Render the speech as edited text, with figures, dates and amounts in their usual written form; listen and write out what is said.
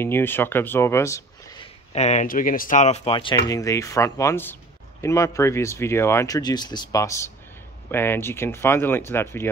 New shock absorbers, and we're going to start off by changing the front ones. In my previous video I introduced this bus, and you can find the link to that video.